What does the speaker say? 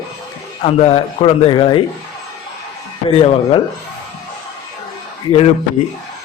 அந்த குழந்தைகளை பெரியவர்கள் எழுப்பி.